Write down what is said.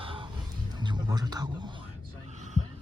이제 우버를 타고.